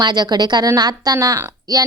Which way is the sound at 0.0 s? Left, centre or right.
Right.